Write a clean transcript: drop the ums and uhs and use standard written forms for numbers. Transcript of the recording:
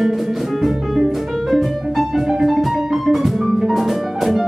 (no speech)